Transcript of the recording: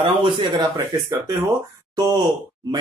रहा हूं, उसे अगर आप प्रैक्टिस करते हो तो मैं।